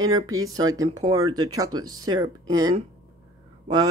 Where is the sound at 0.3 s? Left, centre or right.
Centre.